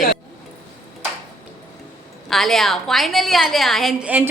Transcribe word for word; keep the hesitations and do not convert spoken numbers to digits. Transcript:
आल्या, फायनली आल्या. ह्यां- यांच्या.